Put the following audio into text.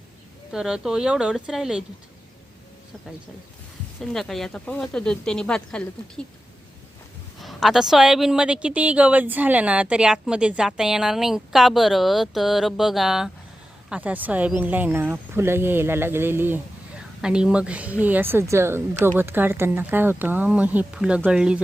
तर तो एवढं एवढंच राहिलं आहे दूध सकाळच्या. संध्याकाळी आता पाहू आता दूध, त्यांनी भात खाल्लं तर ठीक. आता सोयाबीनमध्ये किती गवत झालं ना तरी आतमध्ये जाता येणार नाही. का बरं? तर बघा, आता सोयाबीनला आहे ना फुलं यायला लागलेली आणि मग हे असं गवत काढताना काय होतं, मग ही फुलं गळली.